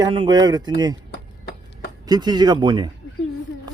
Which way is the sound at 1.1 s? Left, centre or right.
Left.